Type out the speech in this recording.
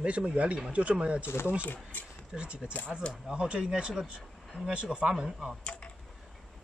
没什么原理嘛，就这么几个东西，这是几个夹子，然后这应该是个阀门啊。